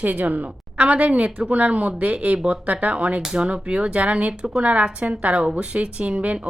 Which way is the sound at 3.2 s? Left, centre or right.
Centre.